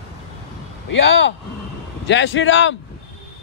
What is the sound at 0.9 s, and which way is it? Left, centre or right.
A man's voice, left.